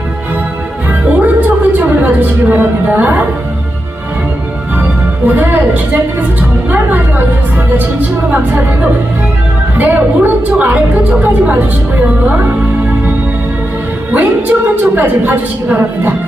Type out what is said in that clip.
오른쪽 끝쪽을 봐주시기 바랍니다. 오늘 기자님께서 정말 많이 와주셨습니다. 진심으로 감사드리고, 네, 오른쪽 아래 끝쪽까지 봐주시고요. 왼쪽 끝쪽까지 봐주시기 바랍니다.